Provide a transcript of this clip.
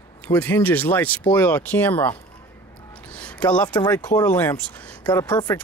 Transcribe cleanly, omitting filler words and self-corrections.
With hinges, lights, spoiler, camera. Got left and right quarter lamps. Got a perfect